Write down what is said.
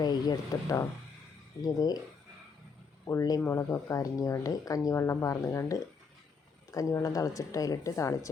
കഴുകിയെടുത്തിട്ടോ. ഇനിയത് ഉള്ളി മുളകൊക്കെ അരിഞ്ഞുകൊണ്ട് കഞ്ഞിവെള്ളം പാർന്നുകൊണ്ട് കഞ്ഞിവെള്ളം തിളച്ചിട്ട് അതിലിട്ട് താളിച്ച്.